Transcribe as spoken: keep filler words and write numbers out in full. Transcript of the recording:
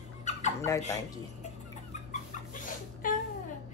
No, thank you.